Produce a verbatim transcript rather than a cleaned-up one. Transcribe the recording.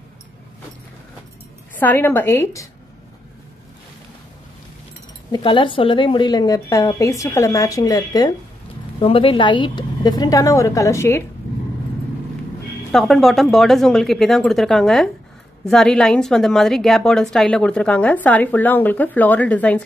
Saree number eight. இந்த colour சொல்லவே முடியலங்க. பேஸ்டல் கலர் மேட்சிங்கில் இருக்குது. ரொம்பவே லைட் டிஃப்ரெண்ட்டான ஒரு colour shade. Top and bottom borders உங்களுக்கு இப்படி தான் கொடுத்துருக்காங்க. ஜரி லைன்ஸ் வந்த மாதிரி கேப் பார்டர் ஸ்டைலில் கொடுத்துருக்காங்க. சாரி ஃபுல்லாக உங்களுக்கு ஃப்ளாரல் டிசைன்ஸ்.